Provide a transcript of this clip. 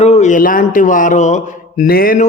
ఎలాంటి వారో నేను.